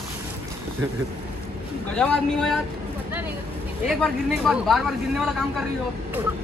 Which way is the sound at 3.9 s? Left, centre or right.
Centre.